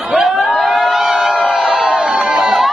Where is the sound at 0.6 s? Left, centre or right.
Centre.